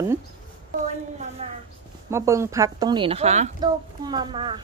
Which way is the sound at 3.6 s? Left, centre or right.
Centre.